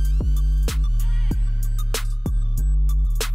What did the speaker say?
(no speech)